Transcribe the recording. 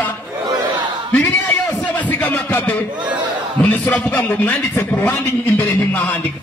Bibiliya yose basiga Makabe. None se uravuga ngo mwanditse ku ruhande, imbere ntimwahandika?